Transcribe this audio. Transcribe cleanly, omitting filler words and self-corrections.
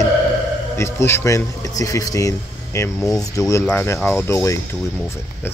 This push pin T15 and move the wheel liner out of the way to remove it.